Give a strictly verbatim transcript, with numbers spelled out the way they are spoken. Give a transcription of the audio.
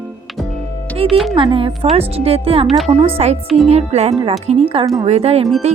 এই দিন মানে ফার্স্ট ডেতে আমরা কোনো সাইট সিইংয়ের প্ল্যান রাখিনি, কারণ ওয়েদার এমনিতেই।